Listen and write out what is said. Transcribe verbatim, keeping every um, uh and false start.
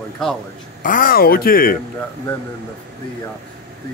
In college. Ah, okay. And, and, uh, and then in the, the, uh,